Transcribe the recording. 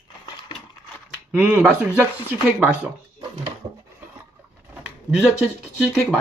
맛있어. 유자 치즈케이크 맛있어. 유자 치즈케이크.